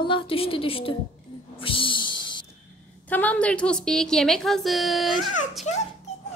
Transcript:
Allah, düştü düştü. Fış. Tamamdır Tospik, yemek hazır.